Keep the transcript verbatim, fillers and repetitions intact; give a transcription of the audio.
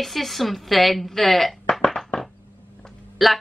This is something that, like